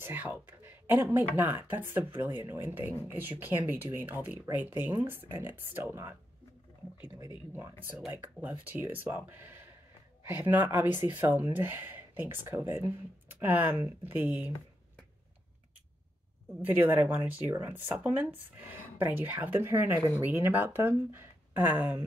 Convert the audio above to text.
To help. And it might not. That's the really annoying thing, is you can be doing all the right things and it's still not working the way that you want. So like, love to you as well. I have not obviously filmed, thanks COVID, the video that I wanted to do around supplements, but I do have them here and I've been reading about them.